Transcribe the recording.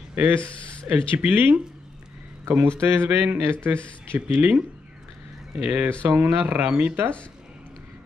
Es el chipilín. Como ustedes ven, este es chipilín. Son unas ramitas.